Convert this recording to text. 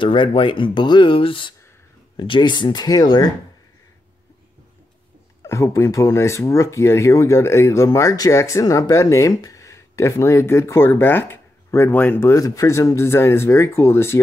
The red, white, and blues. Jason Taylor. I hope we can pull a nice rookie out here. We got a Lamar Jackson, not bad name. Definitely a good quarterback. Red, white, and blue. The prism design is very cool this year.